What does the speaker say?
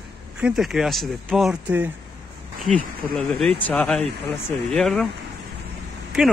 Gente que hace deporte. Aquí por la derecha hay Palacio de Hierro, que no.